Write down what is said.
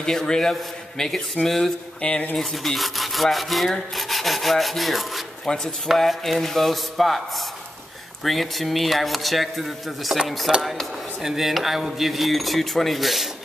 Get rid of, make it smooth, and it needs to be flat here and flat here. Once it's flat in both spots, bring it to me. I will check that they're the same size, and then I will give you 220 grit.